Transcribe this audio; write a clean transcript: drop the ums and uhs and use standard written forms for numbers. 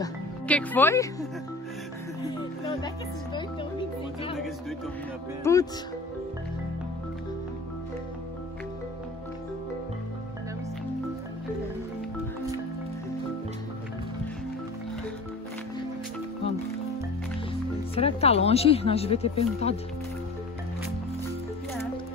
O que que foi? Não, onde é que esses dois estão vindo? Onde é que esses dois estão vindo a pé? Putz. Vamos. Será que tá longe? Nós devíamos ter perguntado.